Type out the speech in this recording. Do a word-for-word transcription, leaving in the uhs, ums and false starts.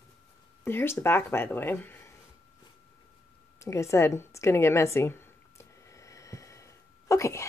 Here's the back, by the way. Like I said, it's gonna get messy. Okay.